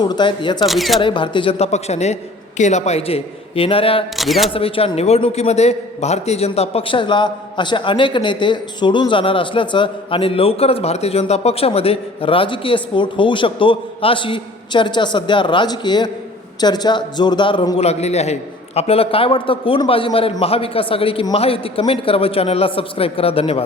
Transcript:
सोडतायत याचा विचारही भारतीय जनता पक्षाने केला पाहिजे. येणाऱ्या विधानसभेच्या निवडणुकीमध्ये भारतीय जनता पक्षाला असे अनेक नेते सोडून जाणार असल्याचं आणि लवकरच भारतीय जनता पक्षामध्ये राजकीय स्फोट होऊ शकतो अशी चर्चा सध्या राजकीय चर्चा जोरदार रंगू लागलेली आहे. आपल्याला काय वाटतं, कोण बाजी मारेल, महाविकास आघाडी की महायुती? कमेंट करा व चॅनलला सबस्क्राईब करा. धन्यवाद.